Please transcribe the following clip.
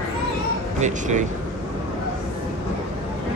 Literally.